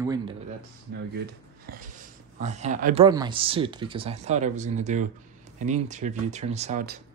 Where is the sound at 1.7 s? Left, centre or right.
Right.